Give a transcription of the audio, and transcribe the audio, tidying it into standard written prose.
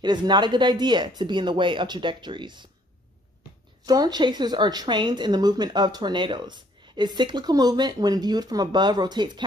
It is not a good idea to be in the way of trajectories. Storm chasers are trained in the movement of tornadoes. Its cyclical movement, when viewed from above, rotates.